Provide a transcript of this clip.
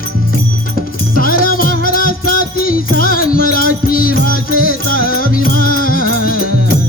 साऱ्या महाराष्ट्राची शान, मराठी भाषेचा अभिमान.